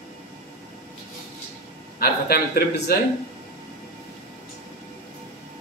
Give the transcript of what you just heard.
عارف هتعمل trip إزاي؟